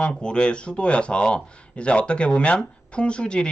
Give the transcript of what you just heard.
고려의 수도여서 이제 어떻게 보면 풍수지리.